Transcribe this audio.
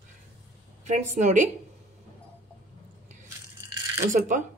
Friends ನೋಡಿ, ಒಂದು ಸ್ವಲ್ಪ.